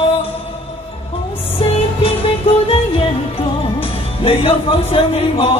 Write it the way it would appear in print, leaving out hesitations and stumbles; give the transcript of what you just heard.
可惜偏偏孤單一個。你有否想起我？